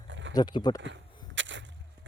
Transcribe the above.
झटकीपट.